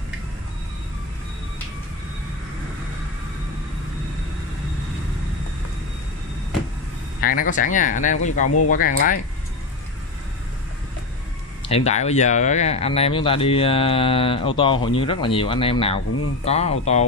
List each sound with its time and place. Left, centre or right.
7.2 s speech: left
11.7 s speech: centre